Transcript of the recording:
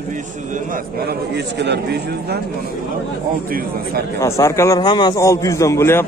500 emas. Mana bu echkilar 500 dan, mana bular 600 dan sarkalar. Ha, sarkalar hammasi 600 dan bo'lyapti.